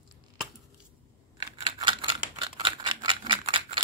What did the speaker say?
(no speech)